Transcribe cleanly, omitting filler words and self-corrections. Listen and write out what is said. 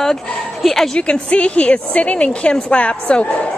He, as you can see, he is sitting in Kim's lap. So